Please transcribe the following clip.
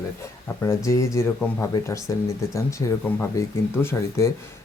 আপনারা যে যেরকমভাবে টার্সেল নিতে চান সেরকমভাবেই কিন্তু শাড়িতে।